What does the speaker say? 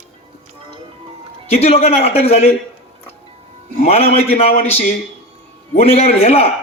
किती लोकांना अटक झाली मला माहिती नावानिशी. गुन्हेगार नेला.